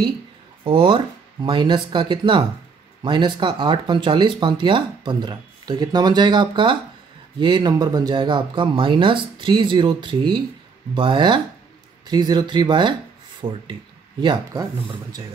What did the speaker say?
और माइनस का कितना, माइनस का 8 5 40, 5 3 15, तो कितना बन जाएगा आपका, ये नंबर बन जाएगा आपका -303 बाय 303 बाय 40, ये आपका नंबर बन जाएगा।